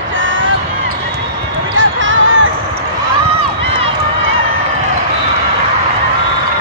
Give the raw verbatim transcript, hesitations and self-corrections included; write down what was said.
Here we go, Power!